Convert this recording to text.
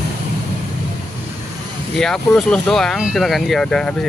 Ya aku lus-lus doang, silakan ya udah habis.